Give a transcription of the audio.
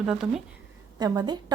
तुम्ही त्यामध्ये.